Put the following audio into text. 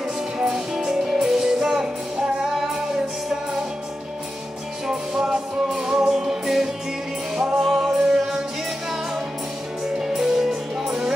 Stuff out of style. So far from home, there's beauty all around you now. All around.